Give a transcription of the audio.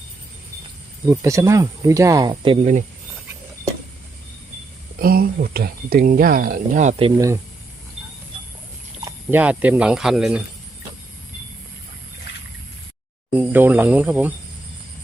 หลุดไปซะมั่งดูหญ้าเต็มเลยนี่ หลุดเลยดึงหญ้าเต็มเลย หญ้าเต็มหลังคันเลยนะ โดนหลังนู้นครับผม